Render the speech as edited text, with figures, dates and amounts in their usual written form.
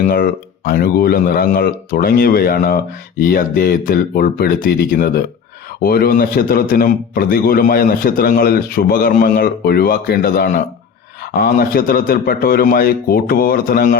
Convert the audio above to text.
അനുകൂല നിറങ്ങൾ തുടങ്ങിയവയാണ് ഈ അധ്യായത്തിൽ ഉൾപ്പെടുത്തിയിരിക്കുന്നത്. ഓരോ നക്ഷത്രത്തിനും പ്രതികൂലമായ നക്ഷത്രങ്ങളിൽ ശുഭകർമ്മങ്ങൾ ഒഴിവാക്കേണ്ടതാണ്. ആ നക്ഷത്രത്തിൽപ്പെട്ടവരുമായി കൂട്ടുപ്രവർത്തനങ്ങൾ.